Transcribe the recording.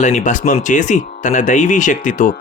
భస్మం చేసి తన దైవీ శక్తితో